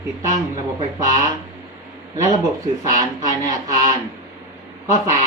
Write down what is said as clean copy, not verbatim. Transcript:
ติดตั้งระบบไฟฟ้า และระบบสื่อสารภายในอาคาร ข้อ